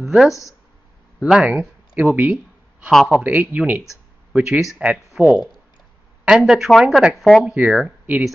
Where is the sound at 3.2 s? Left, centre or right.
Centre.